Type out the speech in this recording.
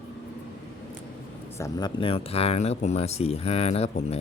สำหรับแนวทางนะครับผมมา45นะครับผมใน